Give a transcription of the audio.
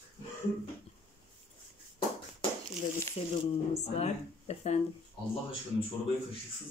Şurada bir sedumumuz var. Anne. Efendim. Allah aşkına çorbayı kaşıksız.